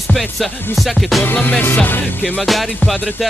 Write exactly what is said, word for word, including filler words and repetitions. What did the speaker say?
Spezza, mi sa che torno a messa, che magari il Padre Eterno.